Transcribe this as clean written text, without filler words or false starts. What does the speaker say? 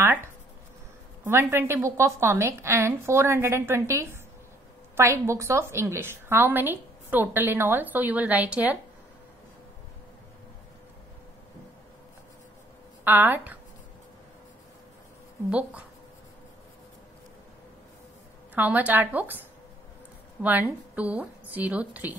Art, 120 book of comic and 425 books of English. How many total in all? So you will write here art book. How much art books? 1203.